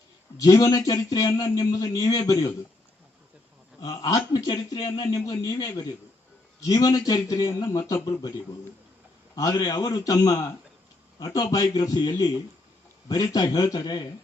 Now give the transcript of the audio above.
ಜೀವನ ಚರಿತ್ರೆಯನ್ನು ನಿಮ್ಮದು ನೀವೇ ಬರೆಯೋದು, ಆತ್ಮಚರಿತ್ರೆಯನ್ನು ನಿಮ್ಮದು ನೀವೇ ಬರೆಯೋದು, ಜೀವನ ಚರಿತ್ರೆಯನ್ನು ಮತ್ತೊಬ್ಬರು ಬರೀಬಹುದು. ಆದರೆ ಅವರು ತಮ್ಮ ಆಟೋಬಯೋಗ್ರಫಿಯಲ್ಲಿ ಬರೀತಾ ಹೇಳ್ತಾರೆ.